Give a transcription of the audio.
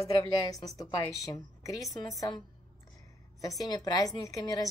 Поздравляю с наступающим Christmas ом, со всеми праздниками.